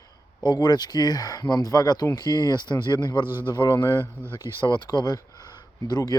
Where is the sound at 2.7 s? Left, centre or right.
Left.